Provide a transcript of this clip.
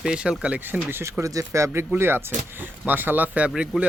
Special collection, বিশেষ করে যে ফ্যাব্রিকগুলি আছে মাশাআল্লাহ ফ্যাব্রিকগুলি।